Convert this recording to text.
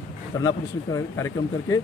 धरना प्रदर्शन कार्यक्रम करके।